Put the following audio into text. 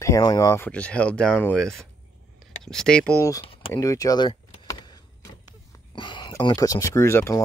Paneling off, which is held down with some staples into each other. I'm going to put some screws up